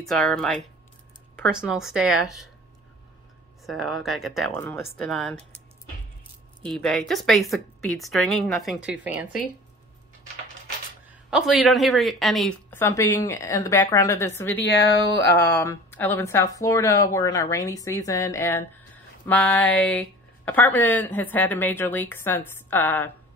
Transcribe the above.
Are my personal stash. So I've got to get that one listed on eBay. Just basic bead stringing, nothing too fancy. Hopefully you don't hear any thumping in the background of this video. I live in South Florida. We're in our rainy season, and my apartment has had a major leak since